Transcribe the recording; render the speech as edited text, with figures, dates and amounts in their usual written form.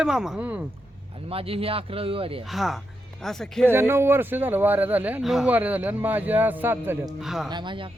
मामा. आणि माझी ही 11वी वारी आहे. हा, असा खेळ आहे. तुझ्या 9 वर्ष झालं वाऱ्या झाल्या, 9 वाऱ्या झाल्या आणि माझ्या 7 झाल्या. हा. नाही, माझी.